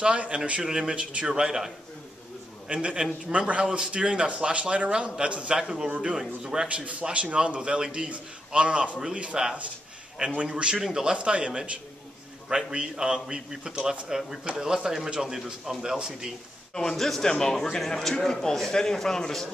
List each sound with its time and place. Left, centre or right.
0.0 s a man's voice: right
2.7 s a man's voice: centre
6.7 s a man's voice: right
16.7 s a man's voice: centre